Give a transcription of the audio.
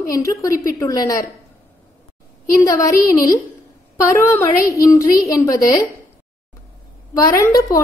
என்று குறிப்பிட்டுள்ளனர். இந்த வரியினில் பருவமழை இன்றி என்பது வறண்டு.